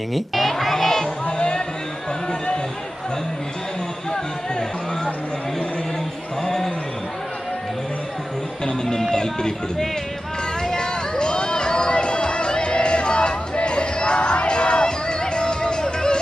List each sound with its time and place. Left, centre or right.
0.1 s crowd: centre
1.4 s a sound: left
8.6 s music: left
9.0 s speech: centre
10.6 s music: left